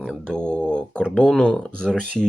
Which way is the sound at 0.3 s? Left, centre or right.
Left.